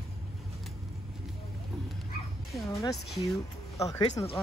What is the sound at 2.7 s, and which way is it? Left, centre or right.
Speech, centre.